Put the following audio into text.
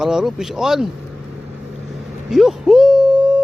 Kalaro, fish on. Yuhu!